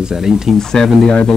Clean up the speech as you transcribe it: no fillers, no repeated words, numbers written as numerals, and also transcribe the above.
Is that 1870, I believe?